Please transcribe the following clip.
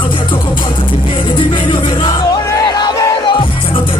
Detto comportati bene, di meglio verrà. Non era vero! Ti hanno detto.